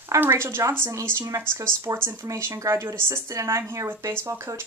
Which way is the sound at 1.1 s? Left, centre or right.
Right.